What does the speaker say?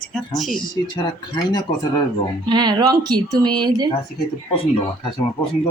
খাচ্ছি। খাসি ছাড়া খাই না কথাটার রং। হ্যাঁ, রং কি তুমি এই যে খাসি খাইতে পছন্দ আমার, খাসি আমার পছন্দ।